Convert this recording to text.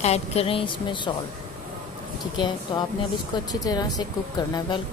Add करें इसमें salt, ठीक है। तो आपने अब इसको अच्छी तरह से कुक करना है, वेल।